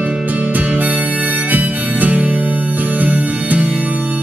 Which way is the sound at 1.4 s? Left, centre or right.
Right.